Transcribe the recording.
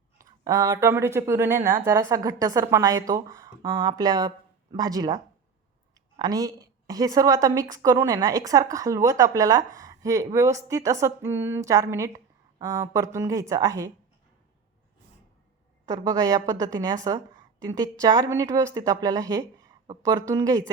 टोमॅटोच्या प्युरीने ना जरासा घट्टसरपणा येतो आपल्या भाजीला. आणि हे सर्व आता मिक्स करून आहे ना एकसारखं हलवत आपल्याला हे व्यवस्थित असं 3-4 मिनिट परतून घ्यायचं आहे. तर बघा या पद्धतीने असं 3 ते 4 मिनिट व्यवस्थित आपल्याला हे परतून घ्यायचं.